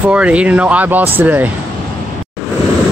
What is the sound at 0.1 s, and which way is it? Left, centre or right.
Speech, centre.